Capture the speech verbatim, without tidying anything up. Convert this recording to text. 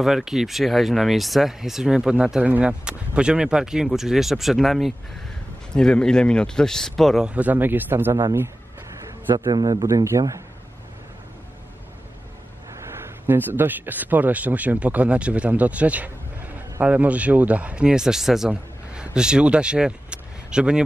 Rowerki i przyjechaliśmy na miejsce. Jesteśmy pod, na terenie, na poziomie parkingu, czyli jeszcze przed nami nie wiem ile minut, dość sporo, bo zamek jest tam za nami, za tym budynkiem. Więc dość sporo jeszcze musimy pokonać, żeby tam dotrzeć, ale może się uda. Nie jest też sezon, że się uda się, żeby nie